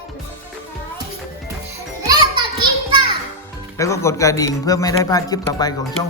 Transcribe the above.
แล้วก็กดกระดิ่งเพื่อไม่ได้พลาดคลิปต่อไปของช่อง